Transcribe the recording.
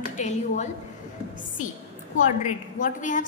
To tell you all. See, quadrant, what we have